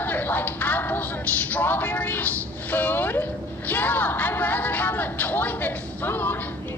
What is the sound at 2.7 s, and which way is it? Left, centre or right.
Speech, left.